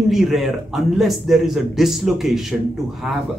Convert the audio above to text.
Rare, unless there is a dislocation, to have